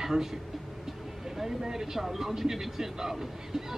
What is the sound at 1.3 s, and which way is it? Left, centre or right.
Speech, centre.